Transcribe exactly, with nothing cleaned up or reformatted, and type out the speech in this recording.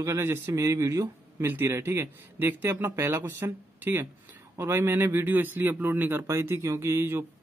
कर लें जिससे मेरी वीडियो मिलती रहे, ठीक है। देखते हैं अपना पहला क्वेश्चन, ठीक है। और भाई मैंने वीडियो इसलिए अपलोड नहीं कर पाई थी क्योंकि जो।